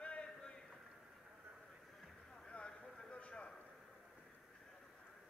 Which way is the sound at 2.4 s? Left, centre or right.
Left.